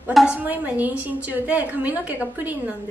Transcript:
私も今妊娠中で髪の毛がプリンなんで。